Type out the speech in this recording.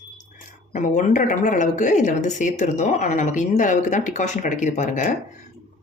நம்ம 1.5 டம்ளர் அளவுக்கு இதில் வந்து சேர்த்துருந்தோம். ஆனால் நமக்கு இந்த அளவுக்கு தான் டிகாஷன் கிடைக்கிது பாருங்கள்.